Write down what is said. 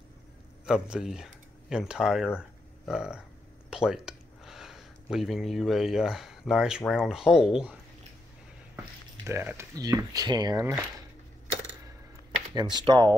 of the entire plate, leaving you a nice round hole that you can install.